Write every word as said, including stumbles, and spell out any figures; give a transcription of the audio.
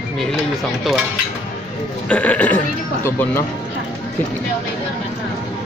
มีให้เลือกอยู่สองตัว ตัวบนเนาะ ค่ะ ขึ้น